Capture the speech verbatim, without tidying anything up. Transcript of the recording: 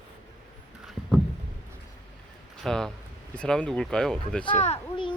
자, 이 사람은 누굴까요, 도대체? 아빠, 우리.